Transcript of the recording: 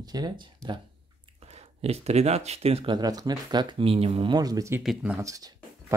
Терять? Да. Здесь 13-14 квадратных метров как минимум, может быть и 15.